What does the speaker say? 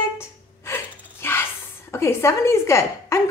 Yes. Okay, 70 is good. I'm